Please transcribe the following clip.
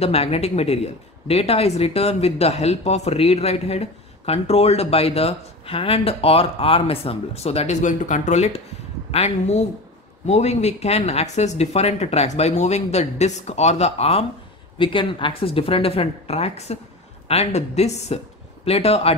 The magnetic material. Data is returned with the help of read-write head controlled by the hand or arm assembler. So that is going to control it, and moving we can access different tracks. By moving the disc or the arm, we can access different, different tracks, and this platter are